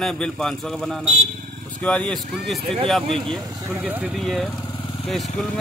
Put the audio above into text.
है, बिल 500 का बनाना। उसके बाद ये स्कूल की स्थिति आप देखिए, स्कूल की स्थिति ये है कि स्कूल में।